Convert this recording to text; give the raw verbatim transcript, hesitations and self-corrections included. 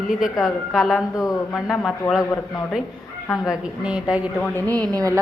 ಇಲ್ಲಿದೆ ಕಾಲಂದು ಮಣ್ಣ ಮತ್ತು ಒಳಗೆ ಬರುತ್ತೆ ನೋಡಿರಿ. ಹಾಗಾಗಿ ನೀಟಾಗಿ ಇಟ್ಕೊಂಡಿನಿ. ನೀವೆಲ್ಲ.